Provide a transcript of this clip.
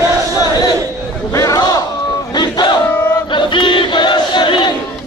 بالروح بالدم نفديك يا الشهيد.